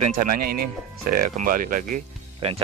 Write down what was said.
Rencananya ini saya kembali lagi.